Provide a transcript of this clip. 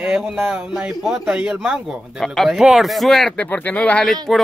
Es una hipota y el mango. Por suerte, porque no iba a salir puro.